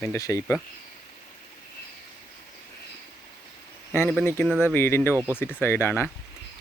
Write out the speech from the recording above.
ഇതിന്റെ ഷേപ്പ്. ഞാനിപ്പോൾ നിൽക്കുന്നത് വീടിന്റെ ഓപ്പോസിറ്റ് സൈഡാണ്.